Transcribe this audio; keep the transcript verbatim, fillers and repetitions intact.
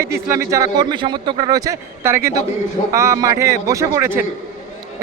ইসলামী যারা কর্মী সমর্থকরা রয়েছে তারা কিন্তু আহ, মাঠে বসে পড়েছেন।